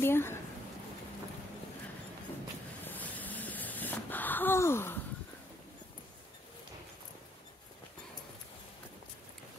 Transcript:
Oh.